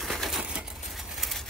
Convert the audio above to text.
(no speech)